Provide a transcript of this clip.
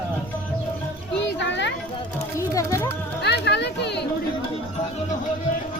কি গালে? কি দেখে রে? এই গালে কি?